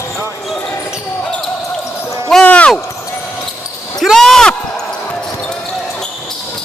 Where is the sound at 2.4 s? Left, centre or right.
Centre.